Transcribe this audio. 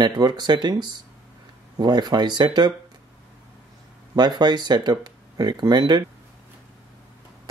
Network settings, Wi-Fi setup, Wi-Fi setup recommended.